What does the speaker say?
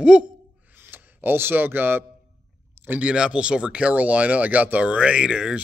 Woo! Also got Indianapolis over Carolina. I got the Raiders.